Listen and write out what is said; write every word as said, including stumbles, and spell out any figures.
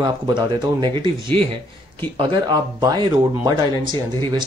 मैं आपको बता देता हूँ। नेगेटिव ये है कि अगर आप by road mud island से अंधेरी वेस्ट।